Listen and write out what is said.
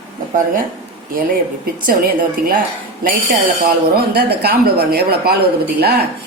இந்த பாருங்கள், இலையை அப்படி பிச்ச உடனே இந்த பார்த்தீங்களா, லைட்டாக அதில் பால் வரும். இந்த காம்பில் பாருங்கள் எவ்வளோ பால் வருது பார்த்தீங்களா.